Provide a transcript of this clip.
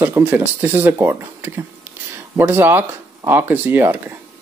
Circumference, this is a chord, ठीक है। What is arc? Arc is ये arc है।